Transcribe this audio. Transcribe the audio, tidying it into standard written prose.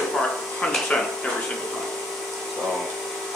Apart 100% every single time. So.